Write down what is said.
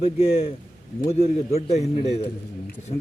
ಬಗ್ಗೆ ಮೋದಿಯವರಿಗೆ ದೊಡ್ಡ ಹಿನ್ನಡೆ ಇದೆ.